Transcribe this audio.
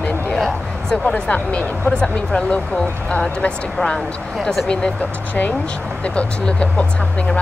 India. Yeah. So what does that mean? What does that mean for a local domestic brand? Yes. Does it mean they've got to change? They've got to look at what's happening around